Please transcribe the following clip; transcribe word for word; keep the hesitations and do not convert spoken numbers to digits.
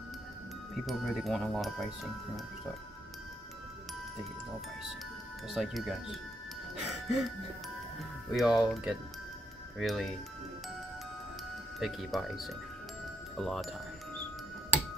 People really want a lot of icing for their stuff. They love icing. Just like you guys. We all get really picky about icing a lot of times.